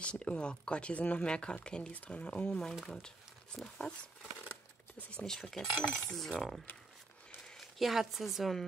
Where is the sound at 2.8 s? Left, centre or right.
Centre.